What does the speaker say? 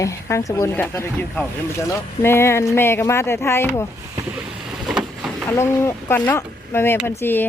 ทางสบุญกะ ถ้าได้กินข้าวเห็นมันจะเนาะ แม่นแม่ก็มาแต่ไทยพู้น เอาลงก่อนเนาะแม่เพิ่นสิ